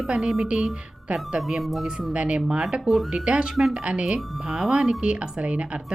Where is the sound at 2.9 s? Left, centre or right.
Centre.